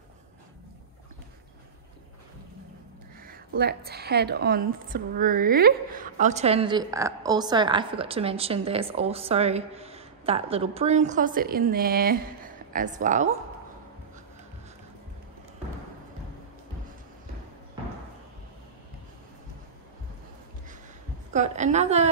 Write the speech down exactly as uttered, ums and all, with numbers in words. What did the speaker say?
Let's head on through. Alternative, uh, also, I forgot to mention there's also that little broom closet in there as well. Got another